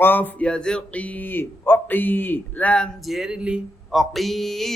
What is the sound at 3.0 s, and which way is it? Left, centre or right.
Speech, centre.